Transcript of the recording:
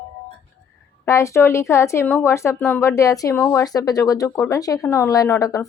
প্রাইসটাও লেখা আছে, ইমো হোয়াটসঅ্যাপ নম্বর দেওয়া আছে, ইমো হোয়াটসঅ্যাপে যোগাযোগ করবেন, সেখানে অনলাইন অর্ডার।